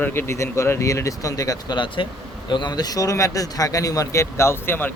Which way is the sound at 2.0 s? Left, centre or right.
Left.